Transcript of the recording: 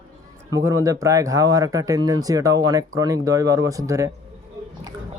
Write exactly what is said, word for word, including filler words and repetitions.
মুখের মধ্যে প্রায় ঘা হওয়ার একটা টেন্ডেন্সি, এটাও অনেক ক্রনিক, দশ বারো বছর ধরে।